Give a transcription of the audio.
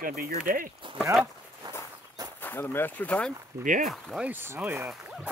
Gonna be your day. Yeah? Another master time? Yeah. Nice. Oh yeah.